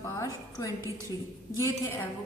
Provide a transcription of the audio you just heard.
23। ये थे।